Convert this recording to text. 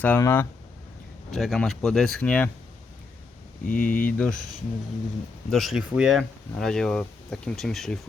Salna. Czekam, aż podeschnie i doszlifuję. Na razie o takim czymś szlifuję.